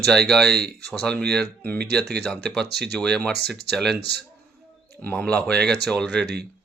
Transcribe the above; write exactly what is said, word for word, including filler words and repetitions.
জায়গায় সোশ্যাল মিডিয়ার মিডিয়া থেকে জানতে পারছি যে OMR sheet challenge মামলা হয়ে গেছে অলরেডি।